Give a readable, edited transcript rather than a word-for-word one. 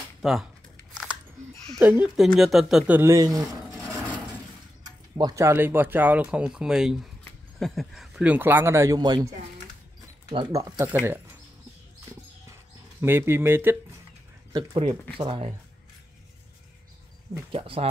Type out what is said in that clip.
តោះទិញយកទៅលេងបោះចោលលេងបោះចោលក្នុងក្មេងភ្លៀងខ្លាំងណាស់យប់មិញឡើងដក់ទឹកនេះមេពីរមេទៀតទឹកព្រៀបស្រែចាក់សា។